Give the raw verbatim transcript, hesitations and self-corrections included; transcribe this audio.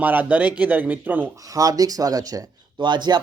મારા દરેકે દરેક મિત્રોનું હાર્દિક સ્વાગત છે. તો આજે.